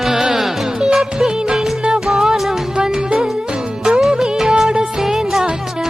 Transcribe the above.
எட்டி நின்ன வானம் வந்து பூமியோடு சேர்ந்தாச்சா.